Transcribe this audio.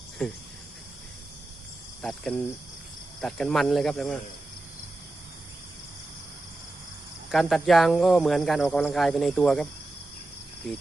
ตัดกันมันเลยครับแล้วว่าการตัดยางก็เหมือนการออกกำลังกายไปในตัวครับ กรีด